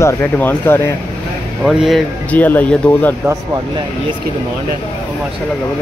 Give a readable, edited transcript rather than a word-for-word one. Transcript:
रुपया डिमांड कर रहे हैं। और ये GLI है, 2010 मॉडल है, ये इसकी डिमांड है और माशाल्लाह ज़बरदस्त।